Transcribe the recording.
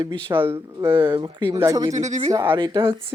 বিশাল cream লাগিয়ে দিচ্ছে। আর এটা হচ্ছে।